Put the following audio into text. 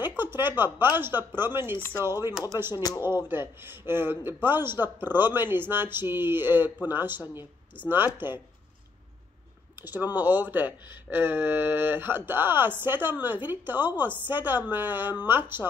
Neko treba baš da promeni sa ovim obešenim ovde. Baš da promeni, znači, ponašanje. Znate, što imamo ovde? Da, sedam, vidite ovo, sedam mača.